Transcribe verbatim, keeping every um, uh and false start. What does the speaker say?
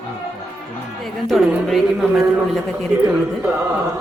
വേഗം തുടങ്ങുമ്പോഴേക്കും അമ്പലത്തിനുള്ളിലൊക്കെ കയറി തൊഴുത്.